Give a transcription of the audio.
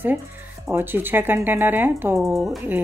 से। और 6 कंटेनर हैं तो।